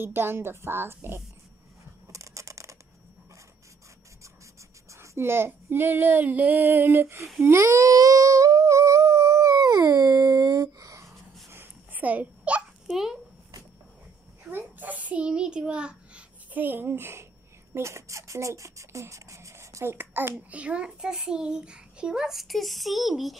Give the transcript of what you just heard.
Done the first bit. L, L, L, L, L, L. So, yeah. Who wants to see me do a thing? Like, he wants to see me.